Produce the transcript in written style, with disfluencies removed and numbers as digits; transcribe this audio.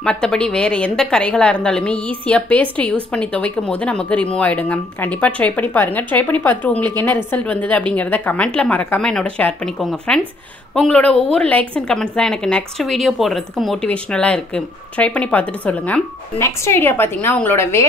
மற்றபடி வேறு எந்த கரைகளாக இருந்தாலுமே ஈஸியாக பேஸ்ட்டை யூஸ் பண்ணி துவைக்கும் போது நமக்கு ரிமூவ் ஆகிடுங்க. கண்டிப்பாக ட்ரை பண்ணி பாருங்கள். ட்ரை பண்ணி பார்த்துட்டு உங்களுக்கு என்ன ரிசல்ட் வந்தது அப்படிங்கிறத கமெண்ட்டில் மறக்காமல் என்னோட ஷேர் பண்ணிக்கோங்க ஃப்ரெண்ட்ஸ். உங்களோட ஒவ்வொரு likes and comments தான் எனக்கு நெக்ஸ்ட் வீடியோ போடுறதுக்கு மோட்டிவேஷ்னலாக இருக்குது. ட்ரை பண்ணி பார்த்துட்டு சொல்லுங்கள். நெக்ஸ்ட் ஐடியா பார்த்தீங்கன்னா உங்களோட